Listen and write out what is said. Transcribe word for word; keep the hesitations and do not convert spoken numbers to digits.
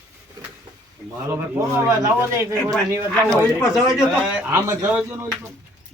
મારો ભાઈ કોનો હવે લાવો દે કઈ કોઈને નિવેદ લાવો. ઓલી પર જવા દો તો. આમ જ જવા દો ને ઓલી પર.